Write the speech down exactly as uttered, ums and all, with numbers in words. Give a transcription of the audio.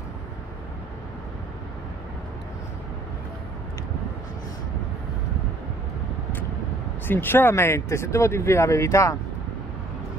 Sinceramente, se devo dirvi la verità,